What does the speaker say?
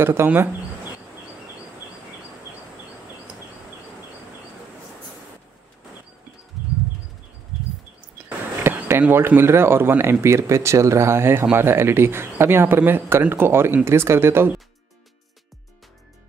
करता हूँ मैं। 10 वोल्ट मिल रहा है और 1 एम्पियर पे चल रहा है हमारा LED। अब यहाँ पर मैं करंट को और इंक्रीज़ कर देता हूँ।